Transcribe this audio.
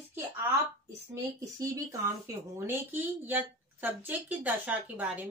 कि आप इसमें किसी भी काम के होने की या सब्जेक्ट की दशा के बारे में।